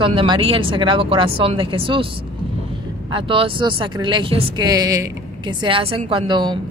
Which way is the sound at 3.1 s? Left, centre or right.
Right.